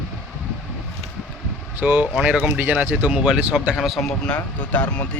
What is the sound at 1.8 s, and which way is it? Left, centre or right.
Speech, right.